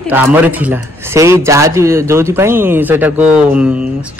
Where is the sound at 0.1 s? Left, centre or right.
Centre.